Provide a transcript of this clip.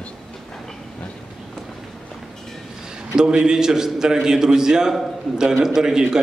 Добрый вечер, дорогие друзья, дорогие коллеги.